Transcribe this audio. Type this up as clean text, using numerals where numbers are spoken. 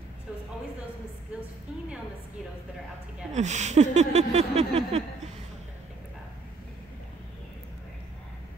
So it's always those female mosquitoes that are out to get us. Something to think about.